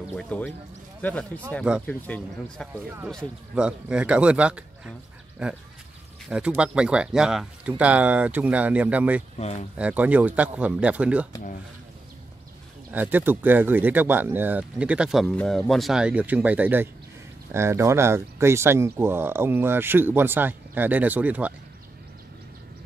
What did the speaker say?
Buổi tối rất là thích xem chương trình Hương sắc của Đỗ Sinh. Vâng, cảm ơn bác. Chúc bác mạnh khỏe nhá. Chúng ta chung là niềm đam mê, có nhiều tác phẩm đẹp hơn nữa. Tiếp tục gửi đến các bạn những cái tác phẩm bonsai được trưng bày tại đây. Đó là cây xanh của ông Sự Bonsai. Đây là số điện thoại.